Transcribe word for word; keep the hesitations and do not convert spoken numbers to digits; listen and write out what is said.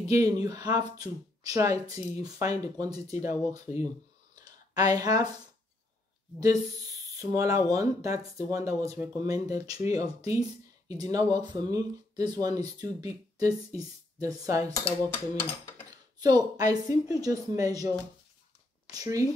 Again, you have to try till you find the quantity that works for you. I have this smaller one. That's the one that was recommended. Three of these. It did not work for me. This one is too big. This is the size that worked for me. So I simply just measure three.